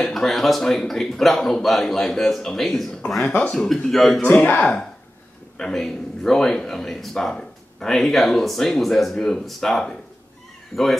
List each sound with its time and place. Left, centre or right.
0.0 s speech: centre
3.3 s speech: left
3.5 s speech: centre
4.2 s speech: left
4.6 s speech: centre